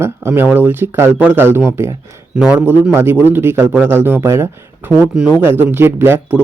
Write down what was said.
আমি আবারও বলছি, কালপর কালদুমা পেয়ার। নর বলুন মাদি বলুন, দুটি কালপরা কালদুমা পায়রা। ঠোঁট নখ একদম জেড ব্ল্যাক, পুরো।